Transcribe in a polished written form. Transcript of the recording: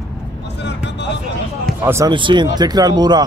Hasan Hüseyin tekrar Buğra.